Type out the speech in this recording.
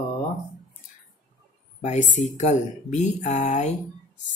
Bicycle, B I.